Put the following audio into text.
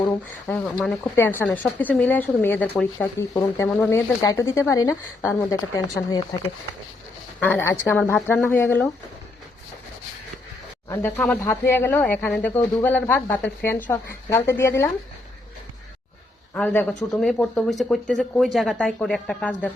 করুম, মানে খুব টেনশন হয়। সব কিছু মিলে শুধু মেয়েদের পরীক্ষা কী করুম, তেমন মেয়েদের গাইডও দিতে পারি না, তার মধ্যে একটা টেনশন হয়ে থাকে। আর আজকে আমার ভাত রান্না হয়ে গেল। আর দেখো আমার ভাত হয়ে গেল। এখানে দেখো দুবেলার ভাত, ভাতের ফ্যান সব গালতে দিয়ে দিলাম। আর দেখো ছোটো মেয়ে পড়তে বসে করতেছে কই জায়গা তাই করে একটা কাজ দেখো।